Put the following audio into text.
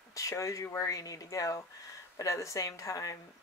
shows you where you need to go, but at the same time,